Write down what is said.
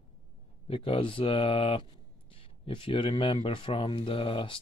Because if you remember from the